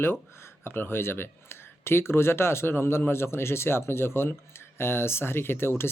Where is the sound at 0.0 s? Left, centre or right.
Left.